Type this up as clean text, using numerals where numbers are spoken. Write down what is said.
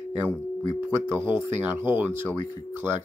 And we put the whole thing on hold until we could collect.